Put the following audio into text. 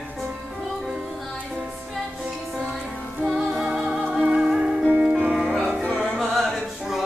To vocalize or stretch beside a bar. Her affirmative shrug.